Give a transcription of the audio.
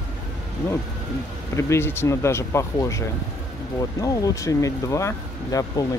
Ну, приблизительно даже похожие. Вот. Но лучше иметь два для полной.